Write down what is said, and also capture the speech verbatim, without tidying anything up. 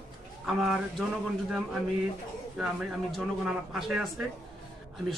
আমার জনগণ যদি আমি আমি জনগণ আমার পাশে আছে, আমি।